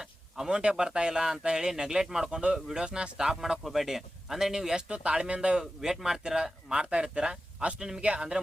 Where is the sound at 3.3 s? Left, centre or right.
Centre.